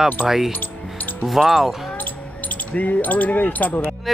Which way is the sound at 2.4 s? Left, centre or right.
Left.